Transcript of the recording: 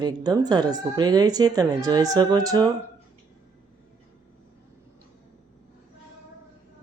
એકદમ સરસ ઉકળી ગઈ છે, તમે જોઈ શકો છો.